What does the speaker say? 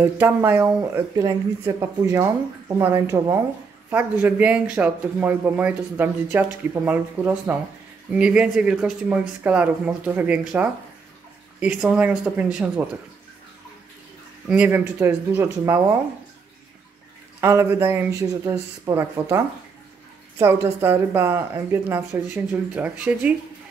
Tam mają pielęgnicę papuzią pomarańczową. Fakt, że większa od tych moich, bo moje to są tam dzieciaczki, pomalutku rosną. Mniej więcej wielkości moich skalarów, może trochę większa. I chcą za nią 150 zł. Nie wiem, czy to jest dużo, czy mało, ale wydaje mi się, że to jest spora kwota. Cały czas ta ryba biedna w 60 litrach siedzi.